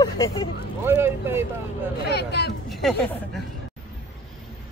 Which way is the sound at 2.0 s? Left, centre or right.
Left.